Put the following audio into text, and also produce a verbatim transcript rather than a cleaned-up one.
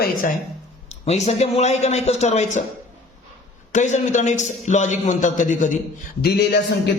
ठरवायचं आहे. मग ही संख्या मूळ आहे का नाही कसं ठरवायचं? काही जण मित्रांनो एक लॉजिक म्हणतात कधी कधी, दिलेल्या संख्येत.